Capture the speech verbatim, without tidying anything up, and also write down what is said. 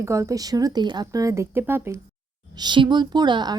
গল্পের শুরুতেই আপনারা দেখতে পাবেন শিমুলপুরা আর।